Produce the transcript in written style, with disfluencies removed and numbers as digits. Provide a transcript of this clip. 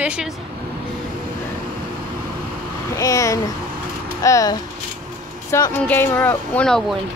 Fishes and Something Gamer 101.